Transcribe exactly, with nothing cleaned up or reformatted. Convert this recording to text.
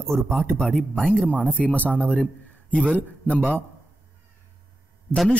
ஒரு பாட்டு பாடி பயங்கரமான ஃபேமஸ் ஆனவர். இவர் நம்ம தனுஷ்.